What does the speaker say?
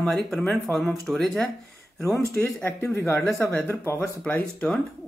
हमारी permanent form of storage है। ROM stays active regardless of whether power supply is turned।